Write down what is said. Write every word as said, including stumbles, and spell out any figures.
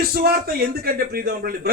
సువార్త ఎందుకంటే ప్రియదేవుని.